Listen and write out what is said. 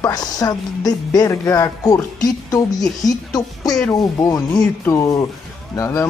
Pasado de verga, cortito, viejito, pero bonito. Nada.